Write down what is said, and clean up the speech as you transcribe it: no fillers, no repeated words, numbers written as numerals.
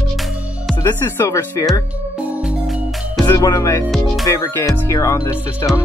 So this is Silver Sphere. This is one of my favorite games here on this system.